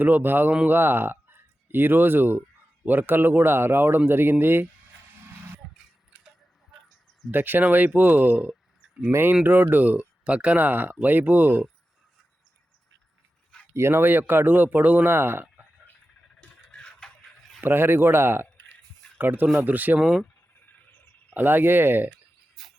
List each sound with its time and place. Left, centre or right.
0.0 s a man's voice: right
7.3 s speech: right
13.7 s a man's voice: right
16.4 s music: centre
17.6 s a man's voice: right
20.0 s speech: centre
21.3 s speech: right